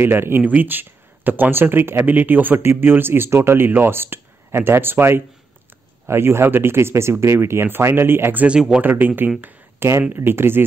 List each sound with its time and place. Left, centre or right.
0.0 s speech: right
8.5 s speech: centre
8.8 s speech: right
9.4 s a sound: right
10.1 s speech: right